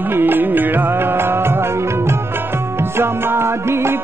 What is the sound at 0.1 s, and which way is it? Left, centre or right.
Music, right.